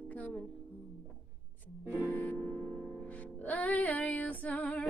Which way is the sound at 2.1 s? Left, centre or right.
Left.